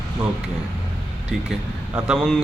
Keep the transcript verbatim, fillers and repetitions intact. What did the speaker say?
Okay, ठीक आहे. आता मग.